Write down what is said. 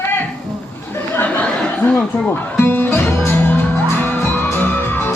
승우 형 최고.